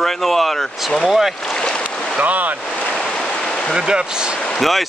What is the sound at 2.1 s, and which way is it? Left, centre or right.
Speech, right.